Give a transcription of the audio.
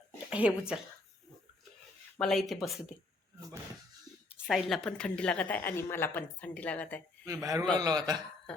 हे उचल, मला इथे बसू दे. साईडला पण थंडी लागत आहे आणि मला पण थंडी लागत आहे. मी बाहेरून आलो आता.